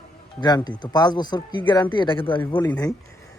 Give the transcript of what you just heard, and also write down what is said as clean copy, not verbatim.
Guarantee. তো 5 বছর কি গ্যারান্টি এটা কিন্তু আমি বলি নাই।